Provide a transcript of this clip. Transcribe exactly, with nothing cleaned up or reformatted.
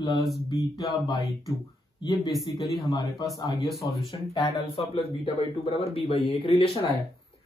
Plus beta by two. ये basically हमारे पास आ गया solution, tan alpha plus beta by two बराबर बी by ए, एक रिलेशन आया।